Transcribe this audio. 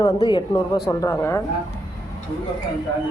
வந்து 800 ரூபா சொல்கிறாங்க.